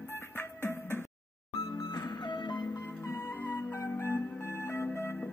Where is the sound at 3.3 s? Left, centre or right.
Left.